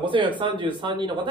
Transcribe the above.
5433人の方。